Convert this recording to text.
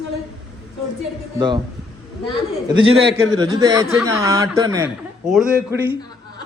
എന്തോ ഇത് ഇജ്ജ് തേക്കരുത്, ഇജ്ജ് തേച്ച ഞാൻ ആട്ടം തന്നെയാണ്. ഓള് തേക്കുടി.